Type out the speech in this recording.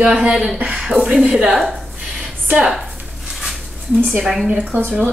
Go ahead and open it up. So, let me see if I can get a closer look.